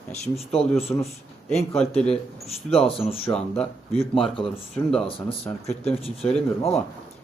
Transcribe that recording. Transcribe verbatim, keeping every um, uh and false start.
Yani şimdi süt alıyorsunuz, en kaliteli sütü de alsanız şu anda, büyük markaların sütünü de alsanız, yani kötülemek için söylemiyorum ama.